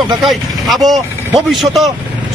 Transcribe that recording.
Tongkhakai abo bobishoto.